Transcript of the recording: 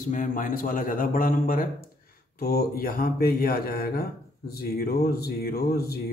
इसमें माइनस वाला ज़्यादा बड़ा नंबर है, तो यहाँ पे ये आ जाएगा 0 0 0।